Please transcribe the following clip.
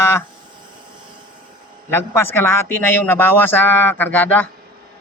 Lagpas kalahati na yung nabawas sa kargada.